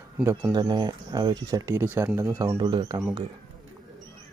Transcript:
ഇതിന്റെ ഒപ്പം തന്നെ ആ ഒരു ചട്ടിയിൽ ചരണ്ടുന്ന സൗണ്ട് കൂടി വെക്കാം നമുക്ക്.